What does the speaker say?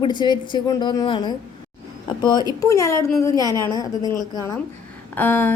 പിടിച്ച് വലിച്ച് കൊണ്ടുവന്നതാണ്. അപ്പോൾ ഇപ്പോൾ ഊഞ്ഞാലാടുന്നത് ഞാനാണ്, അത് നിങ്ങൾക്ക് കാണാം.